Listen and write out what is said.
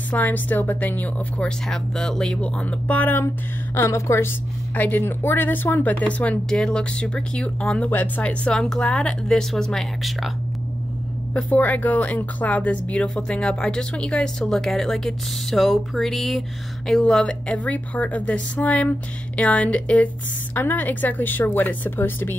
Slime still, but then you of course have the label on the bottom. Of course, I didn't order this one, but this one did look super cute on the website, so I'm glad this was my extra. Before I go and cloud this beautiful thing up, I just want you guys to look at it. Like, it's so pretty. I love every part of this slime, and I'm not exactly sure what it's supposed to be.